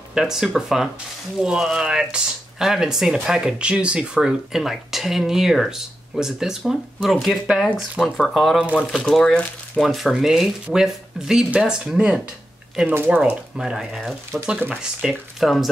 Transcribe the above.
That's super fun. What? I haven't seen a pack of Juicy Fruit in like 10 years. Was it this one? Little gift bags, one for Autumn, one for Gloria, one for me, with the best mint in the world, might I add. Let's look at my stick. Thumbs